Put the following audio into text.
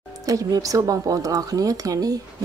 ចាជំរាបសួរបងប្អូនទាំងអស់គ្នាថ្ងៃនេះ។